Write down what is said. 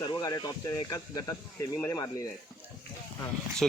सर्व गाड्या टॉपच्या एकाच गटात सेमीमध्ये मारलेल्या आहेत.